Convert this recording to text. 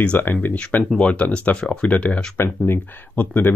Ein wenig spenden wollt, dann ist dafür auch wieder der Spendenlink unten in der